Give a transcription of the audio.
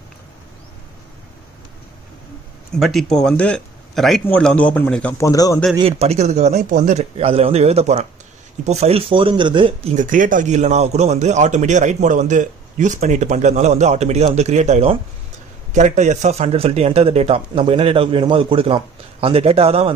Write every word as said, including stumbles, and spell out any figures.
But இப்போ வந்து right மோடில் வந்து ஓப்பன் பண்ணியிருக்கேன். போன தடவை வந்து ரீட் படிக்கிறதுக்காக தான் இப்போ வந்து அதில் வந்து எழுத போகிறேன். இப்போ ஃபைல் ஃபோருங்கிறது இங்கே கிரியேட் ஆகி இல்லைனா கூட வந்து ஆட்டோமேட்டிக்காக ரைட் மோடை வந்து யூஸ் பண்ணிட்டு பண்ணுறதுனால வந்து ஆட்டோமேட்டிக்காக வந்து கிரியேட் ஆகிடும். Character S of hundred சொல்லிட்டு enter the data, நம்ம என்ன டேட்டா வேணுமோ அது கொடுக்கலாம். அந்த டேட்டா தான்.